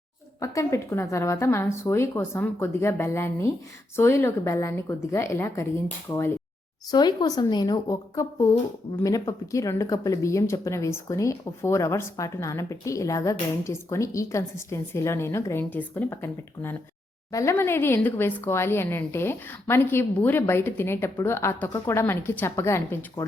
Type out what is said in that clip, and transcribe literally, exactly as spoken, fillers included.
పక్కన పెట్టుకున్న తర్వాత మనం సోయి కోసం కొద్దిగా బెల్లాన్ని, సోయిలోకి బెల్లాన్ని కొద్దిగా ఇలా కరిగించుకోవాలి. సోయి కోసం నేను ఒక కప్పు మినపప్పుకి రెండు కప్పుల బియ్యం చొప్పున వేసుకొని ఫోర్ అవర్స్ పాటు నానబెట్టి ఇలాగా గ్రైండ్ చేసుకొని ఈ కన్సిస్టెన్సీలో నేను గ్రైండ్ చేసుకొని పక్కన పెట్టుకున్నాను. బెల్లం అనేది ఎందుకు వేసుకోవాలి అని అంటే మనకి బూరె బయట తినేటప్పుడు ఆ తొక్క కూడా మనకి చప్పగా అనిపించకూడదు.